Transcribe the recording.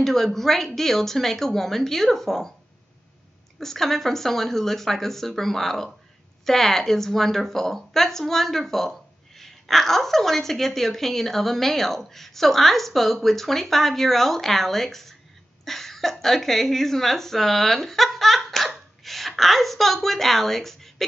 Do a great deal to make a woman beautiful. This coming from someone who looks like a supermodel. That is wonderful. That's wonderful. I also wanted to get the opinion of a male. So I spoke with 25-year-old Alex. Okay, he's my son. I spoke with Alex.